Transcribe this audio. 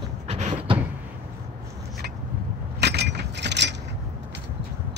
(no speech)